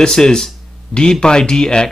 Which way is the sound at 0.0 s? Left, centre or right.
Centre.